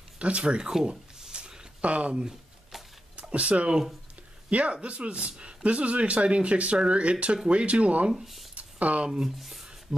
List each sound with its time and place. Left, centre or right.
0.2 s speech: right
1.3 s a sound: centre
1.8 s speech: right
3.2 s speech: right
8.1 s speech: centre
8.5 s speech: right
9.4 s speech: centre